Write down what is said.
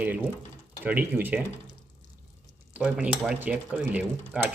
કારેલું ચડી ગયું છે, તોય પણ એકવાર ચેક કરી લેવું. કાચું.